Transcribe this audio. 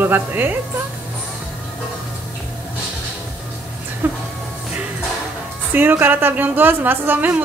Eita! Ciro, o cara tá abrindo duas massas ao mesmo